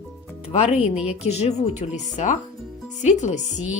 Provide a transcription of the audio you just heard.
Тварини, які живуть у лісах, світло-сірі.